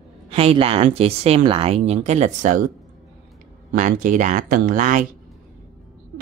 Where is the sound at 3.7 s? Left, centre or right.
Right.